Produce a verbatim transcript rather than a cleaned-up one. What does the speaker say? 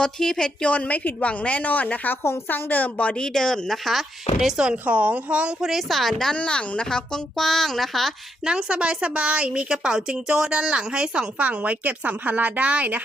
รถที่เพชรยนต์ไม่ผิดหวังแน่นอนนะคะ โครงสร้างเดิมบอดี้เดิมนะคะ ในส่วนของห้องผู้โดยสารด้านหลังนะคะ กว้างๆนะคะ นั่งสบายๆ มีกระเป๋าจิงโจ้ด้านหลังให้สองฝั่งไว้เก็บสัมภาระได้นะคะ